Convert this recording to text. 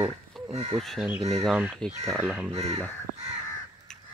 कुछ यानी कि निज़ाम ठीक था अल्हम्दुलिल्लाह।